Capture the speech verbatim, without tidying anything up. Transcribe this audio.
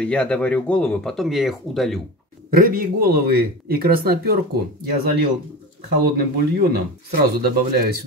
Я доварю головы, потом я их удалю. Рыбьи головы и красноперку я залил холодным бульоном. Сразу добавляю сюда.